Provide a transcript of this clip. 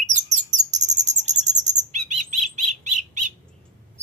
(no speech)